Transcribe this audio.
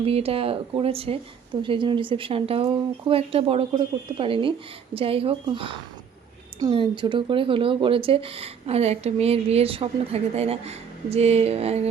বিয়েটা করেছে, তো সেই জন্য রিসেপশানটাও খুব একটা বড় করে করতে পারেনি। যাই হোক, ছোটো করে হলেও করেছে। আর একটা মেয়ের বিয়ের স্বপ্ন থাকে, তাই না, যে।